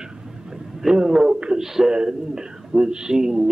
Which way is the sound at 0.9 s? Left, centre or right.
Centre.